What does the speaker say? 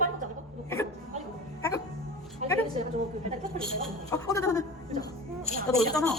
빨리 걷지 않을까? 빨리 걷. 아니, 진짜 약간 저그 발다리 턱 아, 네. 야, 너 여기 있잖아.